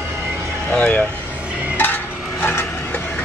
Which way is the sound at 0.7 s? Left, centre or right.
Left.